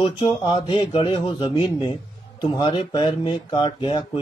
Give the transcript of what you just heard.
सोचो आधे गड़े हो जमीन में, तुम्हारे पैर में काट गया कोई।